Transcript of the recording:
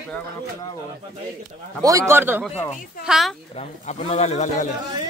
Uy, gordo. ¿Ja? Ah, pues no, dale, dale, dale.